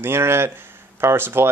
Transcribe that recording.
The internet, power supply.